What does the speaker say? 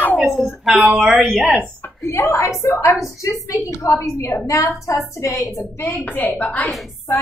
Mrs. Power, yes. Yeah, I was just making copies. We had a math test today. It's a big day, but I am excited.